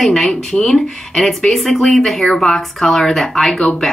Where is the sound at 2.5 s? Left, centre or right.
Centre.